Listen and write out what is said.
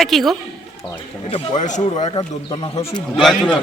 কি গো? এটা বয়সও রয়াকার দন্তনা হসু।